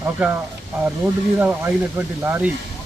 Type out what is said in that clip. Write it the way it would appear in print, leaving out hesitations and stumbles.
ఆ రోడ్డు మీద ఆగినటువంటి లారీ.